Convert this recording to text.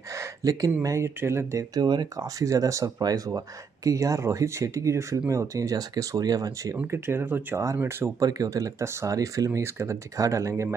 लेकिन मैं ये ट्रेलर देखते हुए ना काफ़ी ज़्यादा सरप्राइज़ हुआ कि यार रोहित शेट्टी की जो फिल्में होती हैं जैसे कि सूर्यवंशी, उनके ट्रेलर तो 4 मिनट से ऊपर के होते, लगता है सारी फिल्म ही इसके अंदर दिखा डालेंगे।